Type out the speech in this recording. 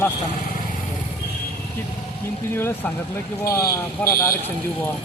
असताना की तीन तीन वेळेस सांगितलं की बुवा मराठा आरक्षण देऊ बुवा.